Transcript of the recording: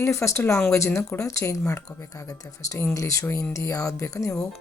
ಇಲ್ಲಿ ಫಸ್ಟು ಲ್ಯಾಂಗ್ವೇಜನ್ನು ಕೂಡ ಚೇಂಜ್ ಮಾಡ್ಕೋಬೇಕಾಗತ್ತೆ. ಫಸ್ಟು ಇಂಗ್ಲೀಷು, ಹಿಂದಿ ಯಾವ್ದು ಬೇಕೋ ನೀವು.